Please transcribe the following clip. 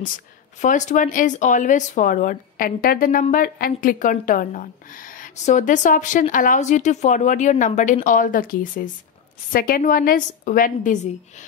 First one is always forward. Enter the number and click on turn on. So this option allows you to forward your number in all the cases. Second one is when busy.